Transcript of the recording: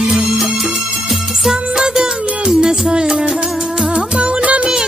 சம்மதம் என்ன சொல்லவா, மௌனமே.